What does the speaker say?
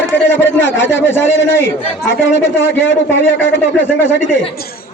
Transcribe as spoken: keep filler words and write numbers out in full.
करण्याचा प्रयत्न, खात्या पैसा आलेला नाही. अकरा नंबरचा हा खेळाडू पाहूया काय करतो आपल्या संघासाठी ते.